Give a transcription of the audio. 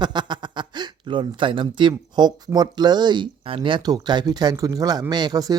หล่นใส่น้ำจิ้มหกหมดเลย อันเนี้ยถูกใจพี่แทนคุณเขาละแม่เขาซื้อ